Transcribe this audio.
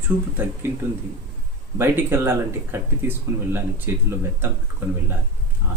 చూపు తగ్గింటుంది. బయటికి వెళ్ళాలంటే కట్టి తీసుకుని వెళ్ళాలి, చేతిలో బెత్తం పట్టుకొని వెళ్ళాలి. ఆ.